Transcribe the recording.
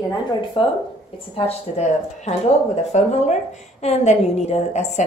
An Android phone, it's attached to the handle with a phone holder, and then you need a